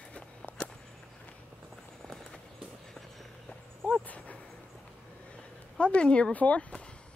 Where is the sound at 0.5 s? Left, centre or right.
Left.